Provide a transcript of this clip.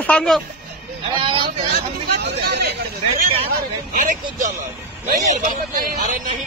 सांगो। अरे कुछ। अरे नहीं।